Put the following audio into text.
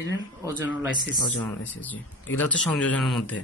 Ozonolysis. Ozonolysis, জি। এগুলো হচ্ছে সংযোজনের মধ্যে।